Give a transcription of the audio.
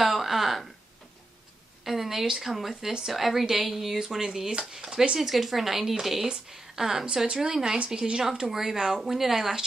And then they just come with this, so every day you use one of these. So basically it's good for 90 days. So it's really nice because you don't have to worry about when did I last